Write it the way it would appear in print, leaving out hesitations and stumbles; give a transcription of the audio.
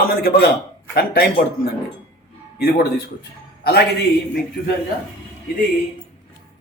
మందికి ఇవ్వగలం, కానీ టైం పడుతుందండి. ఇది కూడా తీసుకోవచ్చు. అలాగే ఇది మీకు చూసారుగా, ఇది.